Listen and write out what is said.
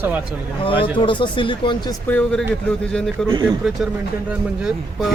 वाचवलं तुम्ही भाजीला? थोडंसं सिलिकॉनचे स्प्रे वगैरे घेतले होते, जेणेकरून टेम्परेचर मेंटेन राहील, म्हणजे.